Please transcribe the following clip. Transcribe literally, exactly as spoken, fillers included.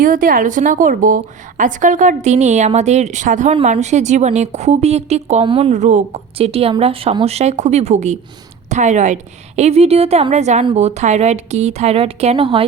ভিডিওতে আলোচনা করব আজকালকার দিনে আমাদের সাধারণ মানুষের জীবনে খুবই একটি কমন রোগ, যেটি আমরা সমস্যায় খুবই ভুগি, থাইরয়েড। এই ভিডিওতে আমরা জানব থাইরয়েড কী, থাইরয়েড কেন হয়।